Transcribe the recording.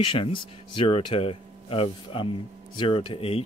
0 to 8.